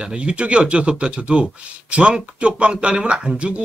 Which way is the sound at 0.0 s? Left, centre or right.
Right.